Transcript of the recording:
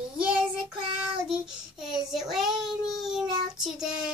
Is it cloudy? Is it raining out today?